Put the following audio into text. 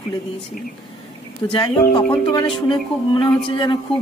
খুলে দিয়েছিলেন। তো যাই হোক, তখন তো মানে শুনে খুব মনে হচ্ছে যেন খুব।